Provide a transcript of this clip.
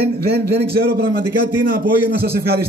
Δεν ξέρω πραγματικά τι να πω για να σας ευχαριστήσω.